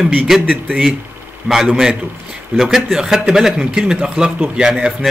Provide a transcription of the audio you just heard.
بيجدد إيه؟ معلوماته. ولو كنت خدت بالك من كلمة أخلاقته يعني أفناه.